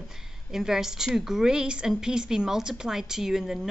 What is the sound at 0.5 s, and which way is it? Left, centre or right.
A woman's voice, centre.